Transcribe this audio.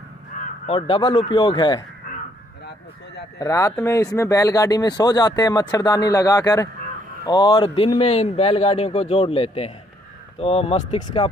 और डबल उपयोग है। रात में इसमें बैलगाड़ी में सो जाते हैं मच्छरदानी लगाकर, और दिन में इन बैलगाड़ियों को जोड़ लेते हैं। तो मस्तिष्क का।